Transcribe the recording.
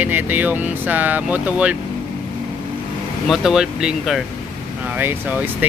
Ito yung sa Motowolf blinker. Okay, so stay.